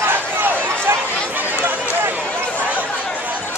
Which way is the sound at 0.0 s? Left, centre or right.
Right.